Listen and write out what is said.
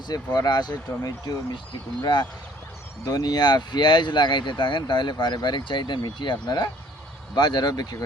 ফরা আসে টমেটো, মিষ্টি কুমড়া, ধনিয়া, পেঁয়াজ লাগাইতে থাকেন, তাহলে পারিবারিক চাহিদা মিটিয়ে আপনারা বাজারেও বিক্রি করতে।